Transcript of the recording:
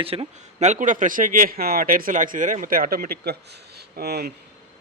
ನಾಲ್ಕು ಕೂಡ ಫ್ರೆಶ್ ಆಗಿ ಟೈರ್ಸ್ ಎಲ್ಲ ಹಾಕ್ಸಿದ್ದಾರೆ ಮತ್ತು ಆಟೋಮೆಟಿಕ್.